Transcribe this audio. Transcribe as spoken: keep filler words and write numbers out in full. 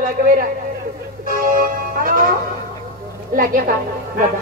लागवेरा. Hello, लाग्या का दादा?